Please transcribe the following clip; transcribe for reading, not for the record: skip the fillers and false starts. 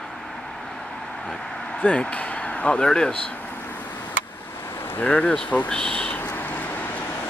I think, oh, there it is. There it is, folks.